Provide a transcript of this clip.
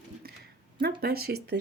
На першій